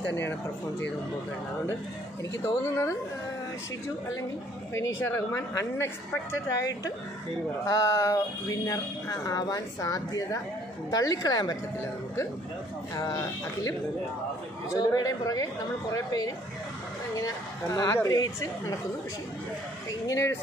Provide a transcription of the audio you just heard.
തന്നെയാണ് പെർഫോം ചെയ്ത് മുമ്പോട്ട് വരുന്നത്. അതുകൊണ്ട് എനിക്ക് തോന്നുന്നത് ഷിജു അല്ലെങ്കിൽ റെനീഷ റഹ്മാൻ അൺഎക്സ്പെക്റ്റഡ് ആയിട്ട് വിന്നർ ആവാൻ സാധ്യത തള്ളിക്കളയാൻ പറ്റത്തില്ല നമുക്ക്. അഖിലും ശോഭയുടെയും പുറകെ നമ്മൾ കുറേ പേര് ഇങ്ങനെ ആഗ്രഹിച്ച് നടക്കുന്നു. പക്ഷേ ഇങ്ങനെ ഒരു